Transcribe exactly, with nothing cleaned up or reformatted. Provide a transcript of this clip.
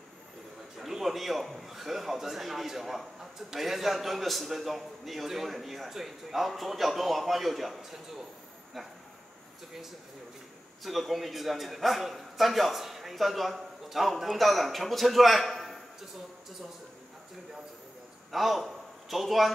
如果你有很好的毅力的话，每天这样蹲个十分钟，你以后就会很厉害。然后左脚蹲完换右脚，撑住我。来，这边是很有力的。这个功力就这样练。来，单脚站桩，然后武功大展全部撑出来。这时候，这时候是很力啊，这边不要走，这边不要走。然后轴砖。